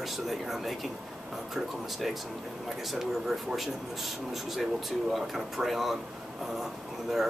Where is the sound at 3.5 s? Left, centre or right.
Centre.